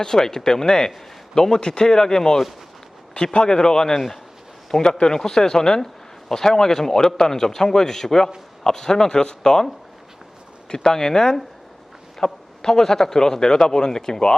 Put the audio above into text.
수가 있기 때문에 너무 디테일하게 뭐 딥하게 들어가는 동작들은 코스에서는 사용하기 좀 어렵다는 점 참고해 주시고요. 앞서 설명드렸었던 뒷땅에는 턱을 살짝 들어서 내려다보는 느낌과.